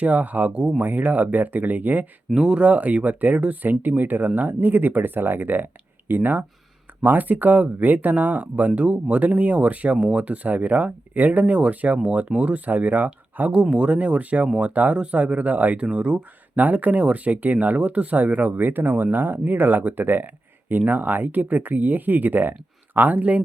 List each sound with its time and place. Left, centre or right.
0.0 s speech: right
2.3 s speech: right
2.6 s speech: right
13.5 s speech: right
16.6 s speech: right